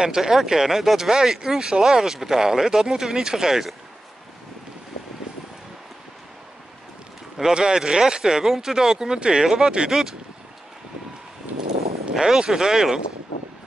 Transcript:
En te erkennen dat wij uw salaris betalen, dat moeten we niet vergeten. En dat wij het recht hebben om te documenteren wat u doet. Heel vervelend.